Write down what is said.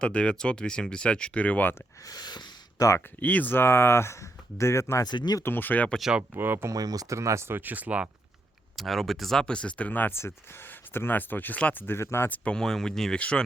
984 Вт. Так, і за 19 днів, тому що я почав, по-моєму, з 13 числа робити записи, з 13 числа, це 19, по-моєму, днів. Якщо я